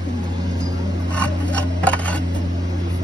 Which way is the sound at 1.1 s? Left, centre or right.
Centre.